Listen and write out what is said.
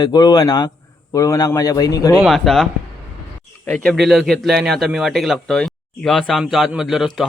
गोळवणाक माझ्या बहिणीकडे होम असा. HF deluxe घेतलाय आणि आता मी वाटेक लागतोय. ह्यो असा आमचा आतमधलो रस्तो.